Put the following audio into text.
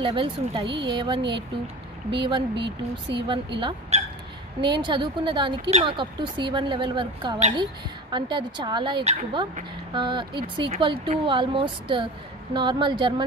Levels ఉంటాయి, A1, A2, B1, B2, C1 ఇలా. నేను చదువుకున్న దానికి మాకు up to C1 level వరకు కావాలి. అంటే అది చాలా ఎక్కువ. It's equal to almost normal German.